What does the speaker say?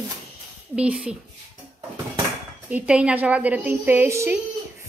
Bife. E tem na geladeira, tem peixe.